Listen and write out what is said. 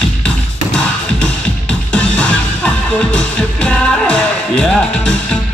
हमको तुमसे प्यार है। Yeah.